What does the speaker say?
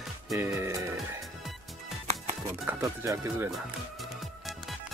ちょっと待って、片手じゃ開けづらいな。